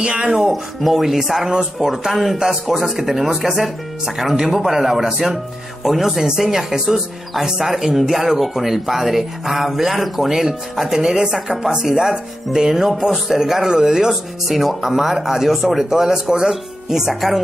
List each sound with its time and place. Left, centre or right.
0.0 s music: right
0.4 s speech: centre
1.5 s speech: centre
14.5 s speech: centre